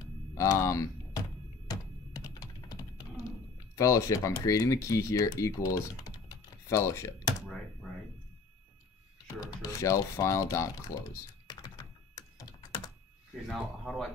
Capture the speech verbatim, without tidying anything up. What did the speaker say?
Um, fellowship, I'm creating the key here, equals fellowship. Right, right. Sure, sure. Shell file dot close. Okay, now how do I